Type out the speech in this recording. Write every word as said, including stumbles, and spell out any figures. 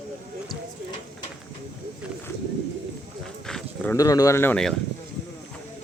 రెండు రెండు వారాలనే ఉన్నాయి కదా.